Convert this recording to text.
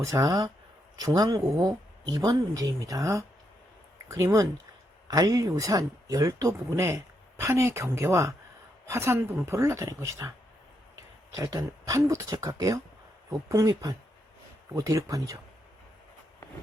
고4 중앙고 2번 문제입니다. 그림은 알류산 열도 부근의 판의 경계와 화산 분포를 나타낸 것이다. 자, 일단 판부터 체크할게요. 이거 북미판, 이거 대륙판이죠.